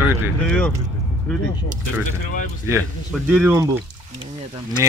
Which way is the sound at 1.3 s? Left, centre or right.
Centre.